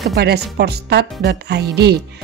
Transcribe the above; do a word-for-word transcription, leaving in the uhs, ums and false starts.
Kepada sportstat titik I D.